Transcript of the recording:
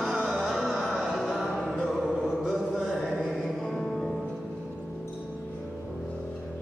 I know a good thing.